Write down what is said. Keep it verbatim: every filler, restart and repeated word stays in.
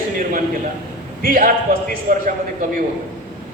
निर्माण केला, ती आज पस्तीस वर्षामध्ये कमी होत.